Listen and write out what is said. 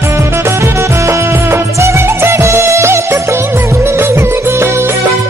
जीवन जोड़ी तोके मान लेना रे।